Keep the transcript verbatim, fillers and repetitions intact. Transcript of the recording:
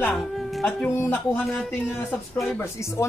Lang. At yung nakuha nating uh, subscribers is